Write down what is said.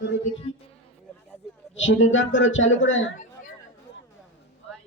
করো দেখি, সিঁদুর দান করো চালু করে।